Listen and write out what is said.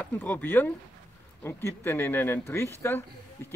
Probieren und gebe den in einen Trichter. Ich